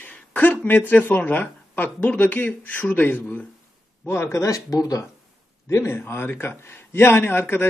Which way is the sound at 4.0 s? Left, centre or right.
Left.